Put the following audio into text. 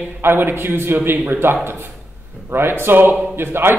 I would accuse you of being reductive, right? So if I